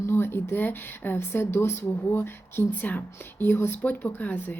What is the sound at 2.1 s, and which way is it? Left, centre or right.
Speech, left.